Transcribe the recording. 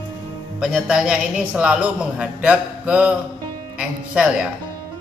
Penyetelnya ini selalu menghadap ke engsel ya.